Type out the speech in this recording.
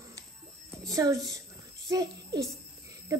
So this is the